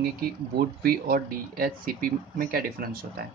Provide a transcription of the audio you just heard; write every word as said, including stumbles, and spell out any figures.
कि boot P और D H C P में क्या डिफरेंस होता है।